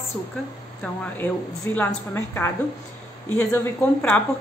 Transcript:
Açúcar. Então eu vi lá no supermercado e resolvi comprar.